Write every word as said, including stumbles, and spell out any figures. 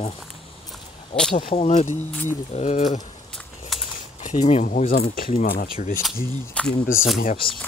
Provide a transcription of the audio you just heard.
Außer vorne die äh, Premium-Häuser mit Klima natürlich. Die gehen bis zum Herbst.